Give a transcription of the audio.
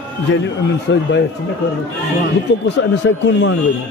ییٚلہِ أمِس سۭتۍ بیعت چھِ مےٚ کٔرمٕژ، بہٕ پوٚکُس أمِس سۭتۍ 21 ؤرِین۔